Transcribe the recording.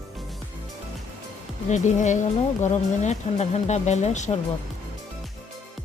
Ready হয়ে গেল গরম দিনে ঠান্ডা ঠান্ডা বেলের শরবত।